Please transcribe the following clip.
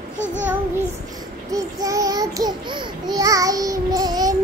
रिहाई में।